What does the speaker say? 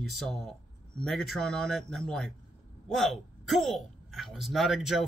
You saw Megatron on it, and I'm like, whoa, cool. I was not a Joe.